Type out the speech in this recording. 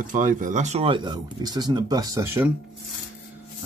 Fiver. That's all right though. At least isn't a bus session.